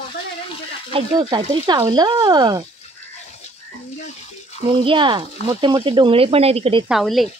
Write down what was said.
ऐक, काहीतरी चावलं. मुंग्या, मोठे मोठे डोंगळे पण आहेत इकडे, चावले.